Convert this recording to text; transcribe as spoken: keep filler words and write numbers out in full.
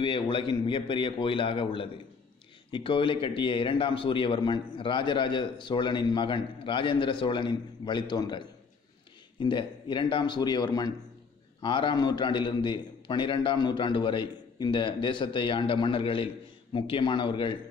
இதுவே உலகின் மிகப்பெரிய கோயிலாக உள்ளது. இக்கோயிலை கட்டிய இரண்டாம் சூரியவர்மன் ராஜராஜ சோழனின் மகன் ராஜேந்திர சோழனின் வழித்தோன்றல். இந்த இரண்டாம் சூரியவர்மன் ஆறாம் நூற்றாண்டிலிருந்து பனிரெண்டாம் நூற்றாண்டு வரை இந்த தேசத்தை ஆண்ட மன்னர்களில் முக்கியமானவர்கள்.